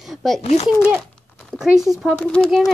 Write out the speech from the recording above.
But you can get Kracie Popin' Cookin'